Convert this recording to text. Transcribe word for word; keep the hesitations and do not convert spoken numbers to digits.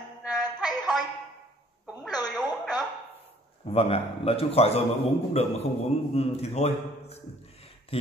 Thấy thôi cũng lười uống nữa. Vâng ạ, nói chung khỏi rồi mà uống cũng được mà không uống thì thôi. Thì.